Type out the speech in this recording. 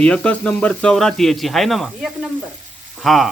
एकच नंबर चव राहते याची, आहे ना मग? एक नंबर. हा.